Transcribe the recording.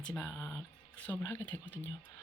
마지막 수업을 하게 되거든요.